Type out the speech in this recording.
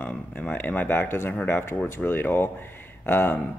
And my back doesn't hurt afterwards really at all.